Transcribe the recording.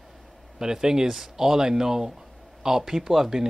But the thing is, all I know, our people have been